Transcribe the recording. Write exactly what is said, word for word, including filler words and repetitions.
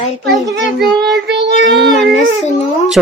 వారికి నిద్ర మనస్సును.